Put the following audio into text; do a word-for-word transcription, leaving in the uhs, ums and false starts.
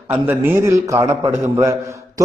அந்த நீரில் காணப்படுகின்ற.